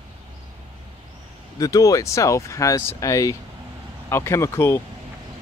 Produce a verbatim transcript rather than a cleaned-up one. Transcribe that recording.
The door itself has a alchemical